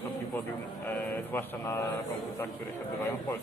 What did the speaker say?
Podium, zwłaszcza na konkursach, które się odbywają w Polsce.